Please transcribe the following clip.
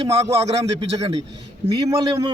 మాకు ఆగ్రహం తెప్పించకండి. మిమ్మల్ని.